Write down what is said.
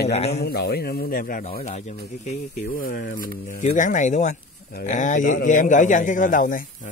Nó muốn đổi, nó muốn đem ra đổi lại cho mình cái kiểu mình kiểu gắn này đúng không anh? À, vậy em gửi cho anh cái đầu này.